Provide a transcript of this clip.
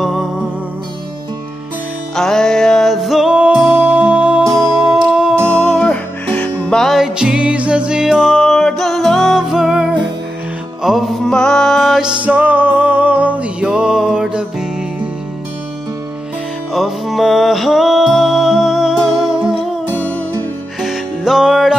I adore. My Jesus, you're the lover of my soul. You're the beat of my heart. Lord,